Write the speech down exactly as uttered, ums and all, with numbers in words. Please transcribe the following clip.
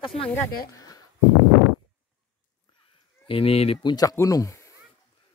Atas mah enggak, Dek. Ini di puncak gunung.